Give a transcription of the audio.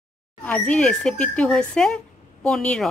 আজিৰ ৰেচিপিটো হৈছে পনীৰৰ।